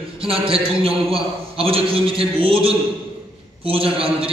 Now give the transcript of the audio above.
하나 대통령과 아버지 그 밑에 모든 보좌관들이.